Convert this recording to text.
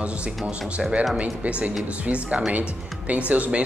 Os irmãos são severamente perseguidos fisicamente, têm seus bens